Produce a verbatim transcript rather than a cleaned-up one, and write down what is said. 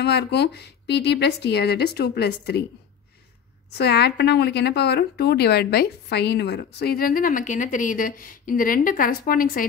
என்னவா இருக்கும்? P T plus T R, that is two plus three. So add பண்ணால் உங்களுக்கு என்னப்பா வரும்? Two divide by ஃபைவ்னு வரும். ஸோ இதுலேருந்து நமக்கு என்ன தெரியுது? இந்த ரெண்டு கரஸ்பாண்டிங் சைட்.